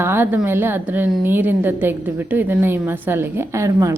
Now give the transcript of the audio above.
ಆದಮೇಲೆ ಅದರ ನೀರಿಂದ ತೆಗೆದುಬಿಟ್ಟು ಇದನ್ನು ಈ ಮಸಾಲೆಗೆ ಆ್ಯಡ್.